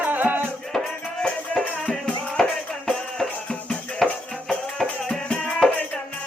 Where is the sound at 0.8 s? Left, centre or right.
Centre.